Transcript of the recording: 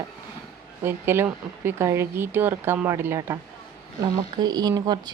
ഒരിക്കലും കഴുകിയിട്ട് വറുക്കാൻ പാടില്ല കേട്ടോ. നമുക്ക് ഇതിന് കുറച്ച്.